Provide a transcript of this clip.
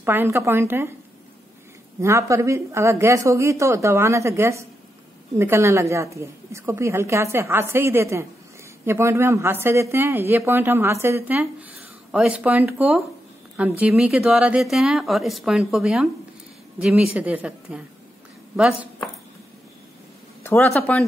Spine का point है, यहाँ पर भी अगर गैस होगी तो दबाने से गैस निकलने लग जाती है। इसको भी हल्के हाथ से ही देते हैं। ये पॉइंट भी हम हाथ से देते हैं, ये पॉइंट हम हाथ से देते हैं और इस पॉइंट को हम जिमी के द्वारा देते हैं और इस पॉइंट को भी हम जिमी से दे सकते हैं। बस थोड़ा सा पॉइंट।